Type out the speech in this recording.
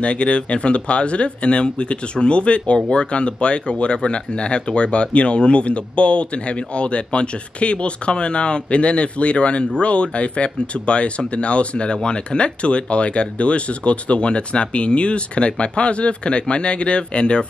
Negative and from the positive, and then we could just remove it or work on the bike or whatever, and not have to worry about, you know, removing the bolt and having all that bunch of cables coming out. And then if later on in the road I happen to buy something else and that I want to connect to it, all I got to do is just go to the one that's not being used, connect my positive, connect my negative, and therefore